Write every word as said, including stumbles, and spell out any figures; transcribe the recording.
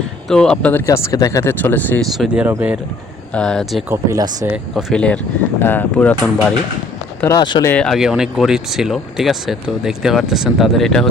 তো আপনাদেরকে আজকে দেখাতে চলেছি সৌদি আরবের যে কফিল আছে, কফিলের পুরাতন বাড়ি। তারা আসলে আগে অনেক গরিব ছিল, ঠিক আছে। তো দেখতে পারতেছেন তাদের এটা।